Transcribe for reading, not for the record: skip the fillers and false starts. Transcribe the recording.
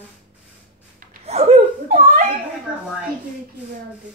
Tinky Winky, where.